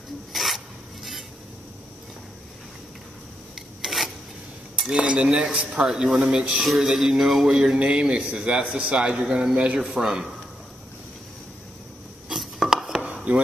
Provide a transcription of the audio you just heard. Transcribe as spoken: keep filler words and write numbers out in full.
Then the next part, you want to make sure that you know where your name is, because that's the side you're going to measure from. You want